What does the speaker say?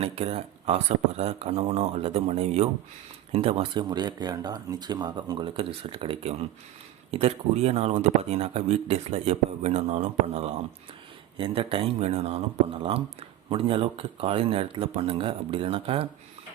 நினைக்கிற ஆசைப்படுற கணவனோ அல்லது மனைவியோ இந்த வசிய முறையை கையாண்டால் நிச்சயமாக உங்களுக்கு ரிசல்ட் கிடைக்கும். இதற்கு உரிய நாள் வந்து பார்த்தீங்கன்னாக்கா வீக் டேஸில் எப்போ வேணும்னாலும் பண்ணலாம், எந்த டைம் வேணும்னாலும் பண்ணலாம். முடிஞ்ச அளவுக்கு காலை நேரத்தில் பண்ணுங்கள். அப்படி இல்லைனாக்கா